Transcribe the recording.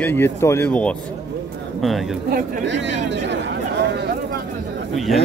7 oylik bo'g'oz. Mana akalar. Bu.